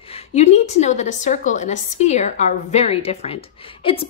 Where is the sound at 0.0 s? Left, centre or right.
Left.